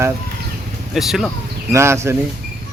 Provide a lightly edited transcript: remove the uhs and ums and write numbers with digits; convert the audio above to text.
এসছিল? না, আসেনি।